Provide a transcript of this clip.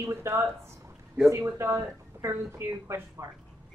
With dots, Yep. C with dot, curly Q, question mark.